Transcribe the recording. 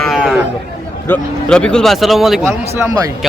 রফিকুল ভাই, আসসালামু আলাইকুম। ওয়ালাইকুম সালাম ভাই।